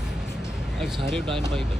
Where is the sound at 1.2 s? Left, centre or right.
Centre.